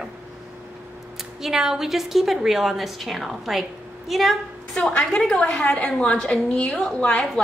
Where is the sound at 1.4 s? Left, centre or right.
Centre.